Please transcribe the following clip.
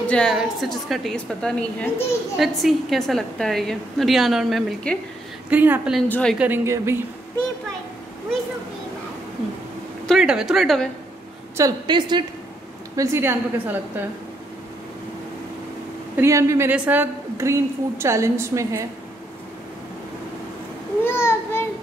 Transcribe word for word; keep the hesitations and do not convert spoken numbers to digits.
मुझे सच इसका टेस्ट पता नहीं है। Let's see कैसा लगता है ये। रियान और मैं मिलके green Apple enjoy करेंगे अभी। Throw it away, throw it away. चलो test it, we'll see Riyan को कैसा लगता है। रियान भी मेरे साथ green food challenge में है।